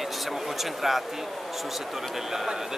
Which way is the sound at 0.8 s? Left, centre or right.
Centre.